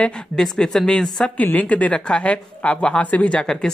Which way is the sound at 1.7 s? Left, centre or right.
Left.